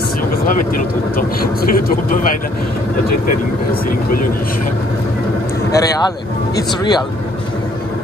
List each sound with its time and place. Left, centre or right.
0.5 s speech: left
5.7 s speech: centre